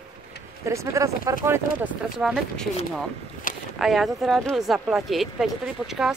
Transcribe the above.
Tady jsme teda zaparkovali toho Dustera, co máme půjčenýho. A já to teda jdu zaplatit. Péťa tady počká.